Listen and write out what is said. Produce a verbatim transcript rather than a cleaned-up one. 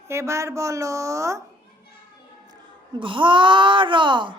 এবার বলো ঘর।